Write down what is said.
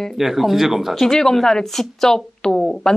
예, 그 기질 검사. 기질 검사를 직접 또.